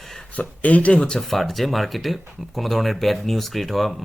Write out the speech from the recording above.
So এইটাই হচ্ছে ফাড, যে মার্কেটে কোনো ধরনের bad news create হওয়া।